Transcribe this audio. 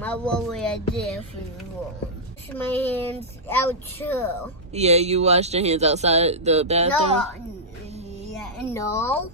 I will there for you. Wash my hands out too. Yeah, you washed your hands outside the bathroom? No, yeah, no.